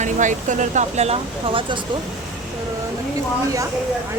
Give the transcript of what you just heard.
आणि white colour तर आपल्याला हवाच असतो, तर नक्की तुम्ही या. आणि